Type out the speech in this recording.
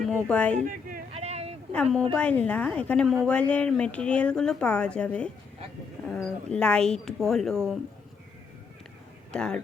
Mobile না, mobile না, এখানে মোবাইলের মেটেরিয়ালগুলো পাওয়া যাবে। লাইট বলো, তার।